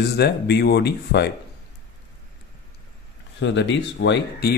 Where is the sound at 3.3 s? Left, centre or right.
Left.